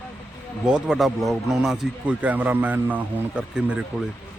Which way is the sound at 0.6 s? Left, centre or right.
Centre.